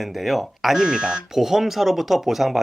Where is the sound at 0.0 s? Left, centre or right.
Centre.